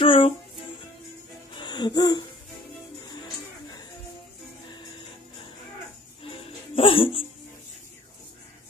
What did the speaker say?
True.